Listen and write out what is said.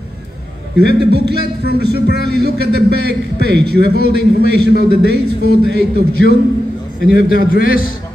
You have the booklet from the SupeRally. Look at the back page. You have all the information about the dates for the 8th of June, and you have the address.